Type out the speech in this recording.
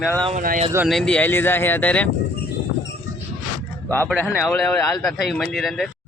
મેળામાં અહીંયા જો નંદી હાલી જાય છે અત્યારે. તો આપણે હે ને હવે હવે હાલતા થઈ મંદિર અંદર.